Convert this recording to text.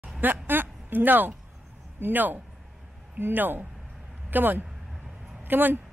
No. No. No. Come on. Come on.